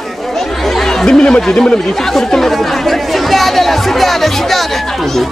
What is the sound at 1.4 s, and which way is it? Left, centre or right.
Speech, centre.